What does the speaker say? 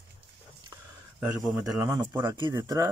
A ver si puedo meter la mano por aquí detrás.